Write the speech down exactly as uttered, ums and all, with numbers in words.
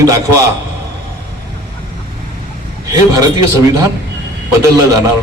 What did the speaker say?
दाखवा. हे भारतीय संविधान बदललं जाणार.